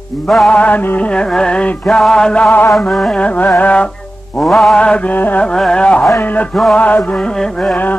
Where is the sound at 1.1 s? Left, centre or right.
Centre.